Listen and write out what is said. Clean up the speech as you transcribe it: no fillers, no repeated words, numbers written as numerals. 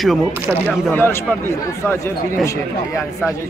Mu? Kısa bilgi de alalım. Bu yarışma değil, bu sadece bilim şenliği. Yani sadece